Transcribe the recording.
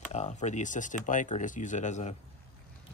for the assisted bike, or just use it as a